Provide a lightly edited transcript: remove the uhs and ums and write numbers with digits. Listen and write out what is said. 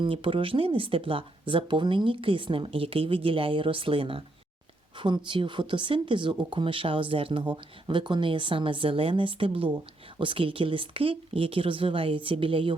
Порожнини стебла заповнені киснем, який виділяє рослина. Функцію фотосинтезу у комиша озерного виконує саме зелене стебло, оскільки листки, які розвиваються біля його